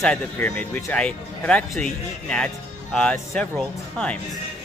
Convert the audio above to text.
Inside the pyramid, which I have actually eaten at several times.